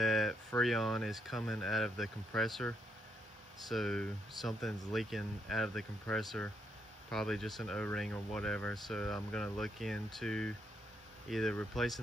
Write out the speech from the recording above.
That Freon is coming out of the compressor, so something's leaking out of the compressor, probably just an O-ring or whatever. So I'm gonna look into either replacing